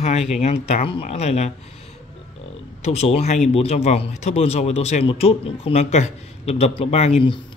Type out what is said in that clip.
2-8, mã này là thông số là 2400 vòng, thấp hơn so với Tosen một chút nhưng không đáng kể. Lực đập là 3000.